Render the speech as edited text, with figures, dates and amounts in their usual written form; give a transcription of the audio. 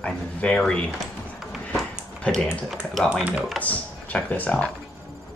I'm very pedantic about my notes. Check this out.